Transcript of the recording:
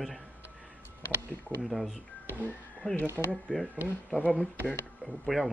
Ó, tem como dar azul. Olha, já tava perto, olha, tava muito perto. Eu vou pôr.